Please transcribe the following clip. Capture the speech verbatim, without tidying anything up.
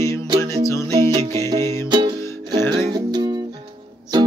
When it's only a game. And I,